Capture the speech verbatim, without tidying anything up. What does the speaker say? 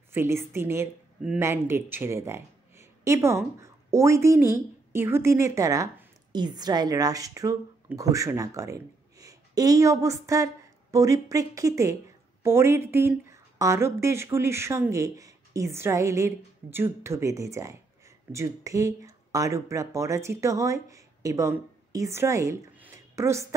ফিলিস্তিনের ম্যান্ডেট ছেড়ে দেয় এবং ওই দিনই ইহুদি নেতারা ইসরায়েল রাষ্ট্র ঘোষণা করেন। এই অবস্থার পরিপ্রেক্ষিতে পরের দিন আরব দেশগুলির সঙ্গে ইসরায়েলের যুদ্ধ বেঁধে যায়। যুদ্ধে আরবরা পরাজিত হয় এবং ইসরায়েল প্রস্তাব।